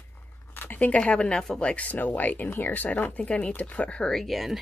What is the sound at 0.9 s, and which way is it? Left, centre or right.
Speech, left.